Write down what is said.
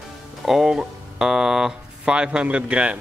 Or 500 grams.